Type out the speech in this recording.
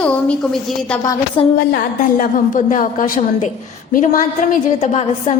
మీకు మీ జీవిత భాగస్వామి వల్ల ధనలాభం పొందే అవకాశం ఉంది. మీరు మాత్రం మీ జీవిత భాగస్వామి.